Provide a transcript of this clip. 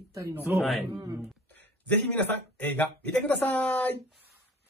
ったりの。そう。はい。ぜひ皆さん映画見てください。